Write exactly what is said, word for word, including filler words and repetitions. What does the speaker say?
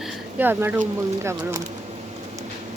ยอดมะรุมมึงกับมะรุม